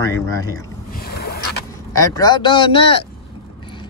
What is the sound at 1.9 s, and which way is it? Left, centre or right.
Speech, centre.